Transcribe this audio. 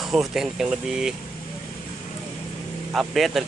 Teknik yang lebih update dari.